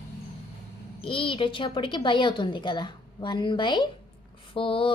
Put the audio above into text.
ఈ ఇటు వచ్చేప్పటికి బై అవుతుంది కదా, 1/4.